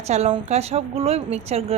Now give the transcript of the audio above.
কাঁচা লঙ্কা সবগুলোই মিক্সচার।